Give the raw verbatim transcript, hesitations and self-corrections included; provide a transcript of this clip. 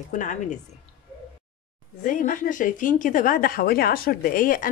هيكون عامل إزاي. زي ما إحنا شايفين كده بعد حوالي عشر دقايق.